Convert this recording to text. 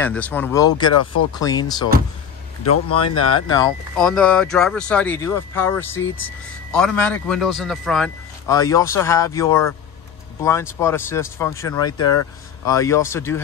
And this one will get a full clean, so don't mind that. Now, on the driver's side, you do have power seats, automatic windows in the front. You also have your blind spot assist function right there. You also do